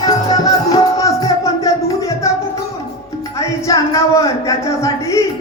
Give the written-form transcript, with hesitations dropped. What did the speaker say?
आपल्याला दूध पाजते, पण ते दूध येतं कुठून? आईच्या अंगावर. त्याच्यासाठी.